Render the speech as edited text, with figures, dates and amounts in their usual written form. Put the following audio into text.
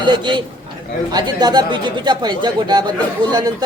की अजितदादा बीजेपीच्या फाईलच्या घोटाळ्याबद्दल बोलल्यानंतर.